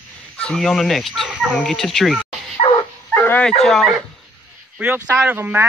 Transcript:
See you on the next when we get to the tree. All right, y'all. We upside of a mountain.